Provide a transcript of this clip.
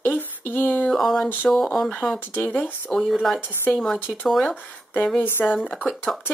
If you are unsure on how to do this, or you would like to see my tutorial, there is a quick top tip.